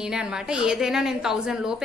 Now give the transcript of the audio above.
నేనే అనమాట. ఏదైనా నేను 1000 లోపే.